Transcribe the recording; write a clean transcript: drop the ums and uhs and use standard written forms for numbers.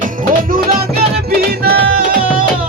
অনুরাগের বিনা।